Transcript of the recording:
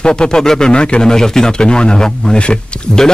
Probablement que la majorité d'entre nous en avons, en effet. De là.